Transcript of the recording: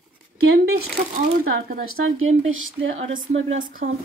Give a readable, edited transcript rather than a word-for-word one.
Gem 5 çok ağırdı arkadaşlar. Gem 5 ile arasında biraz kaldı.